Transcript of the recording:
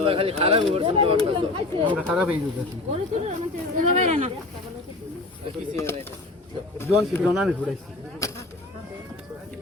আমরা খারাপ হয়ে গেছি। জন কি জন আমি ফুটাইছি।